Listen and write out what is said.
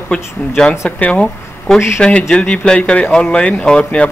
कुछ जान सकते हो। कोशिश रहे जल्दी अप्लाई करें ऑनलाइन और अपने आप।